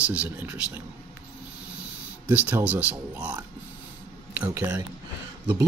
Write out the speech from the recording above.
This is an interesting. This tells us a lot. Okay? The blue